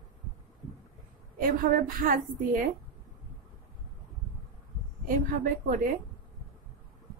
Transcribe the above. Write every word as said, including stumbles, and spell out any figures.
এভাবে ভাঁজ দিয়ে এভাবে করে।